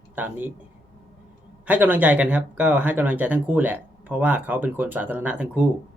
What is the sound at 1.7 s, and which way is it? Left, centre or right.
Speech, centre.